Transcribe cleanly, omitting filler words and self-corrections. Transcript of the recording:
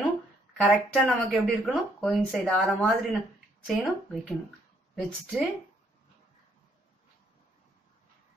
கரெக்டாக நமக்கு எப்படி இருக்கணும், கோயின்சைடு ஆற மாதிரி செய்யணும், வைக்கணும். வச்சுட்டு.